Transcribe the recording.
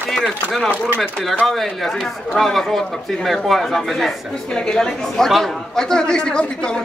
Kiiresti sõna Kurmetile ka veel ja siis rahvas ootab, siis me kohe saame sisse. Palun. Aitäh, et Eesti Kapital on.